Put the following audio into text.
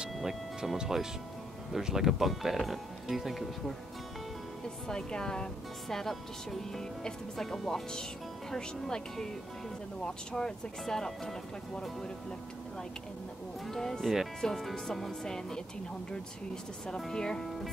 Like someone's house. There's like a bunk bed in it. What do you think it was for? It's like a setup to show you if there was like a watch person, like who was in the watchtower. It's like set up to look like what it would have looked like in the olden days. Yeah. So if there was someone, say, in the 1800s who used to sit up here and